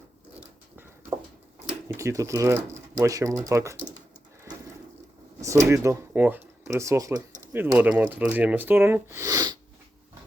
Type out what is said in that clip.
Які тут вже бачимо так солідно, о, присохли. Відводимо от роз'єми в сторону.